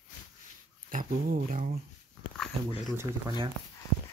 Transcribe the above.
Đạp bố đâu. Em bố lấy đồ chơi cho con nhá.